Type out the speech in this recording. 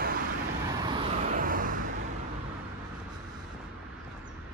(no speech)